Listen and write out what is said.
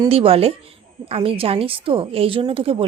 বলে, আমি জানিস তো, এই জন্য তোকে।